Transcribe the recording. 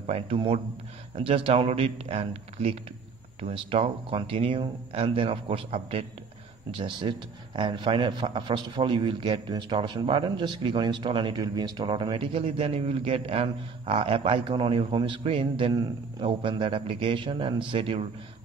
7.2 mode, and just download it and click to install, continue, and then of course update, just it. And finally, first of all, you will get to installation button. Just click on install and it will be installed automatically. Then you will get an app icon on your home screen. Then open that application and set your